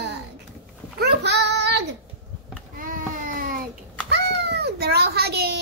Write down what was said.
Group hug! Hug. Hug! They're all hugging.